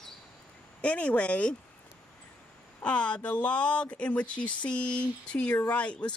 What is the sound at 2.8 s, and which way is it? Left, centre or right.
Speech, left.